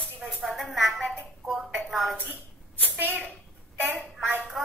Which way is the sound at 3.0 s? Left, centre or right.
Right.